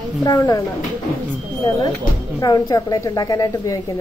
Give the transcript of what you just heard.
Brown ആണ്. ഇതാണ് brown chocolate ഉണ്ടാക്കാനായിട്ട് ഉപയോഗിക്കുന്നത്.